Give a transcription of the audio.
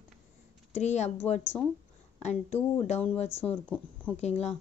Three அப்வர்ட்ஸும் and two டவுன்வர்ட்ஸும் இருக்கும், ஓகேங்களா?